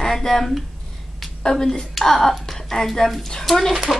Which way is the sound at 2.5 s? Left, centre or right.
Centre.